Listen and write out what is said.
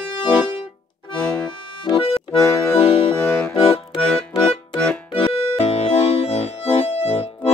(no speech)